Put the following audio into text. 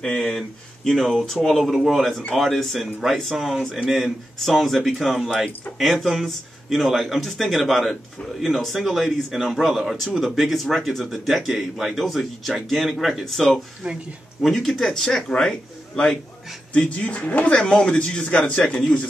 And, you know, tour all over the world as an artist and write songs, and then songs that become like anthems. You know, like I'm just thinking about it, you know, Single Ladies and Umbrella are two of the biggest records of the decade. Like, those are gigantic records. So thank you. When you get that check, right? Like, what was that moment that you just got a check and you was just